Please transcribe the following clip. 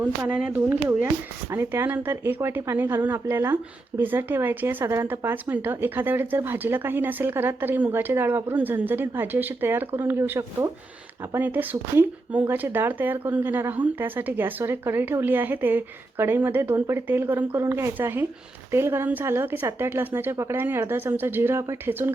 दोन पाण्याने धुवून घेऊया आणि त्यानंतर एक वाटी पाणी घालून आपल्याला भिजत ठेवायची आहे साधारणतः 5 मिनटं. एखाद्या वेळेस जर भाजीला काही नसेल करत तर ही मुगाची डाळ वापरून झणझणीत भाजी अशी तयार करून घेऊ शकतो. आपण इथे सुकी मुगाची डाळ तयार करून घेणार आहोत. त्यासाठी गॅसवर एक कढई ठेवली आहे. ते कढईमध्ये 2 पडी तेल गरम करून घ्यायचं आहे. तेल गरम झालं की 7 ते 8 लसणाच्या पकड्या आणि अर्धा चमचा जिरं आपण ठेचून.